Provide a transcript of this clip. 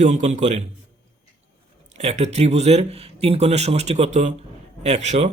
অঙ্কন করেন। একটা ত্রিভুজের তিন কোণের সমষ্টি কত? 100।